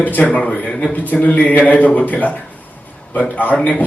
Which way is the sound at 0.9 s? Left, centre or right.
Left.